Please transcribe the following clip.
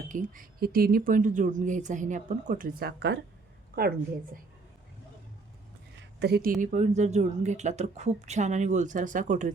हे तिन्ही पॉईंट जोडून घ्यायचं आहे आणि आपण कटोरीचा आकार काढून घ्यायचा आहे. तर हे तिन्ही पॉईंट जर जोडून घेतला तर खूप छान आणि गोलसर असा कटोरीचा.